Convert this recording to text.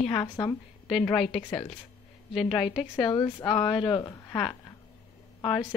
We have some dendritic cells. Dendritic cells are